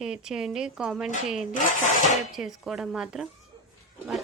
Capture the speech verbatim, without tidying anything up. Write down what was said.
Share చేయండి, comment చేయండి. Subscribe చేసుకోవడం మాత్రం.